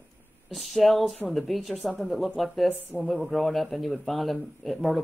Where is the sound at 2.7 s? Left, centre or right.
Right.